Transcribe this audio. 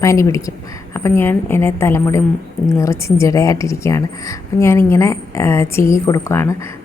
പനി പിടിക്കും. അപ്പം ഞാൻ എന്റെ തലമുടി നിറച്ചും ജടയായിട്ടിരിക്കുകയാണ്. അപ്പം ഞാനിങ്ങനെ ചീകി കൊടുക്കുകയാണ്.